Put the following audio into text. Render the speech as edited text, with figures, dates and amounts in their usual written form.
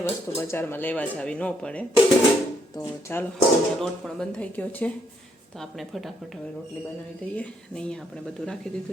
વસ્તુ બજારમાં લેવા જાવી ન પડે. તો ચાલો, અહીંયા લોટ પણ બંધ થઈ ગયો છે, તો આપણે ફટાફટ હવે રોટલી બનાવી દઈએ. અને અહીંયા આપણે બધું રાખી દીધું.